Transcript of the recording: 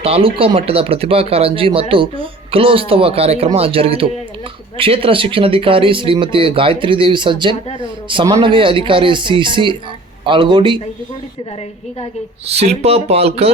ತಾಲೂಕಾ ಮಟ್ಟದ ಪ್ರತಿಭಾ ಕಾರಂಜಿ ಮತ್ತು ಕಲೋತ್ಸವ ಕಾರ್ಯಕ್ರಮ ಜರುಗಿತು. ಕ್ಷೇತ್ರ ಶಿಕ್ಷಣಾಧಿಕಾರಿ ಶ್ರೀಮತಿ ಗಾಯತ್ರಿ ದೇವಿ ಸಜ್ಜನ್, ಸಮನ್ವಯ ಅಧಿಕಾರಿ ಸಿಸಿ ಅಳಗೋಡಿ, ಕೈಗೂಡಿಸಿದ್ದಾರೆ. ಹೀಗಾಗಿ ಶಿಲ್ಪಾ ಪಾಲ್ಕರ್.